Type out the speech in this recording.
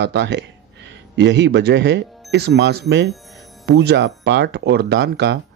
आता है। यही वजह है इस मास में पूजा पाठ और दान का।